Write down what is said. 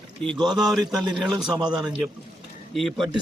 ఈ గోదావరి తల్లి నీళ్లకు సమాధానం చెప్పు. ఈ పట్టి.